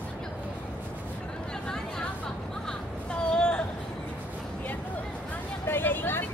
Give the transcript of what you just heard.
Dia tuh daya ingat.